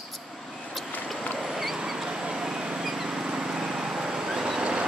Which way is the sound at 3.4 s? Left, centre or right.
Right.